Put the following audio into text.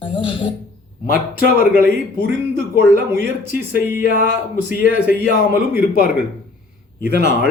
மற்றவர்களை புரிந்து கொள்ள முயற்சி செய்யாமலும் இருப்பார்கள். இதனால்.